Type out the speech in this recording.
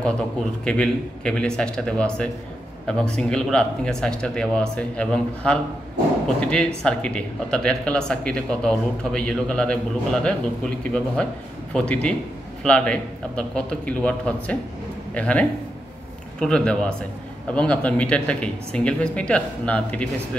কত কোর কেবিলের সাইজটা দেওয়া আছে এবং সিঙ্গেল করে আর্থিংয়ের সাইজটা দেওয়া আছে এবং প্রতিটি সার্কিটে অর্থাৎ রেড কালার সার্কিটে কত লোড হবে, ইয়েলো কালারে, ব্লু কালারে লোডগুলি কীভাবে হয়, প্রতিটি ফ্ল্যাটে আপনার কত কিলোওয়াট হচ্ছে এখানে টোটাল দেওয়া আছে। এবং আপনার মিটারটা কি single phase metre না থ্রি ফেজ।